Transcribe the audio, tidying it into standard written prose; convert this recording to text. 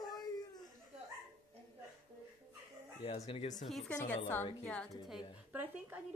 Yeah, I was gonna give some. He's gonna get some, yeah, to take. Yeah. But I think I need.